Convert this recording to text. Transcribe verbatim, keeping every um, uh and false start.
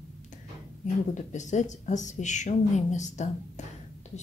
Я буду писать освещенные места. То есть